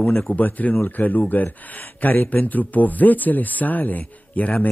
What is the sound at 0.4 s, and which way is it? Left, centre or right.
Speech, left.